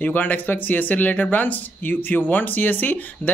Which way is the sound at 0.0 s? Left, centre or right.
Left.